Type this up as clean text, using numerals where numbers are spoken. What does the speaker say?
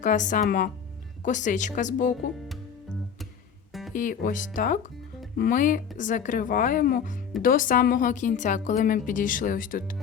Така сама косичка збоку. І ось так ми закриваємо до самого кінця. Коли ми підійшли ось тут.